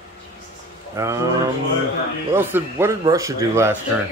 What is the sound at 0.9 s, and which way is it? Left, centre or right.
Speech, centre.